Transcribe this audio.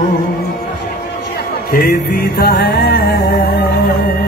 Che vita è?